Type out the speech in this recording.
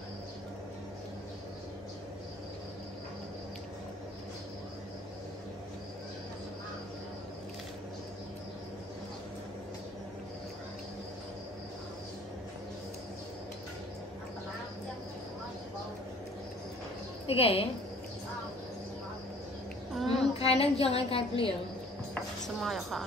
អីគេខែហ្នឹងយ៉ាងហើយខែភ្លៀង សមយអខ។